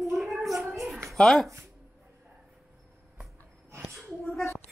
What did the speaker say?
हाँ।